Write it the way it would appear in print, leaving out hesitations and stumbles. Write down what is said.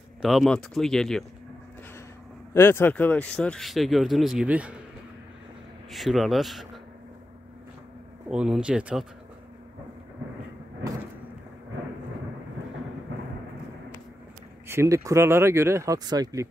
Daha mantıklı geliyor. Evet arkadaşlar, işte gördüğünüz gibi şuralar 10. etap. Şimdi kurallara göre hak sahipliği.